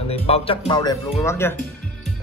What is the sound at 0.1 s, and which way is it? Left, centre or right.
A man's voice, left.